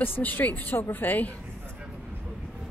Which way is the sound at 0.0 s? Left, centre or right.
Left.